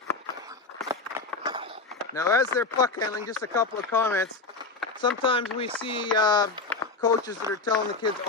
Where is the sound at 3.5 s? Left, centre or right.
Centre.